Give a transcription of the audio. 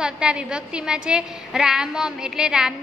કર્તા વિભક્તિમાં છે રામમ એટલે રામ.